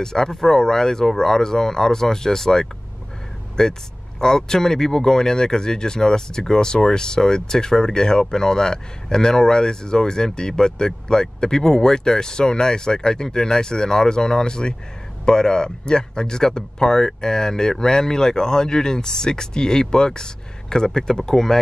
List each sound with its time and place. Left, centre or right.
0.0 s speech: centre